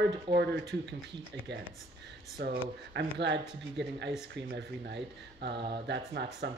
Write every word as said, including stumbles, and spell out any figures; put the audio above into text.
Order to compete against. So I'm glad to be getting ice cream every night. Uh, that's not something.